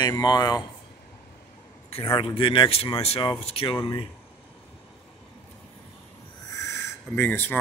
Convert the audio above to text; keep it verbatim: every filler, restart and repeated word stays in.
Same mile. Can hardly get next to myself. It's killing me. I'm being a smart.